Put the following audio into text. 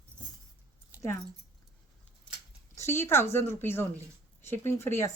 त्या ₹3000 only, shipping free.